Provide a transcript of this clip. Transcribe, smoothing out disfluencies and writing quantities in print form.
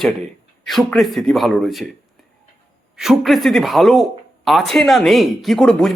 চার্টে শুক্রের স্থিতি ভালো রয়েছে। শুক্রের স্থিতি ভালো আছে না নেই কি করে বুঝবেন?